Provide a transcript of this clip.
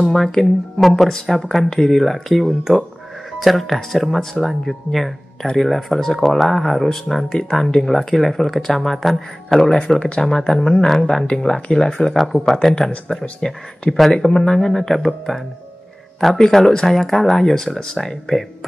Semakin mempersiapkan diri lagi untuk cerdas cermat selanjutnya. Dari level sekolah harus nanti tanding lagi level kecamatan. Kalau level kecamatan menang, tanding lagi level kabupaten dan seterusnya. Di balik kemenangan ada beban. Tapi kalau saya kalah, ya selesai, bebas.